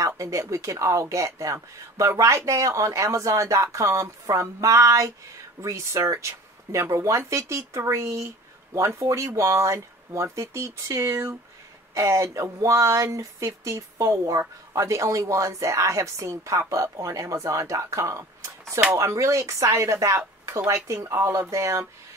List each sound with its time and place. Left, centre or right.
0.0 s speech: right